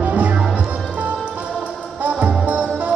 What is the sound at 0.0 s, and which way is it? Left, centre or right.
Music, right.